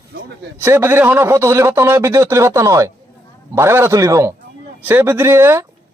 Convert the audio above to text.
Se bidire hono photo tuli patta noi, video tuli patta noi. Bare bare tulibong. Se bidire.